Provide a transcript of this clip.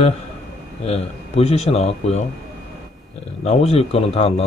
예, VCC 나왔고요. 예, 나머지 거는 다 안